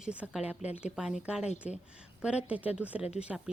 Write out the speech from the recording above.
सकाळी आपल्याला ते पाणी काढायचे. परत त्याच्या दुसऱ्या दिवशी आपल्याला.